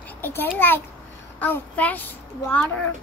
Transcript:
It tastes like fresh water.